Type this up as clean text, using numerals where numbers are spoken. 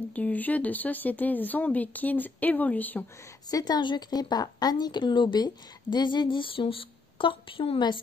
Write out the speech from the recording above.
Du jeu de société Zombie Kids Evolution. C'est un jeu créé par Annick Lobet des éditions Scorpion.